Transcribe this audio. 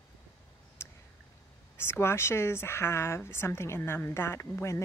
Squashes have something in them that when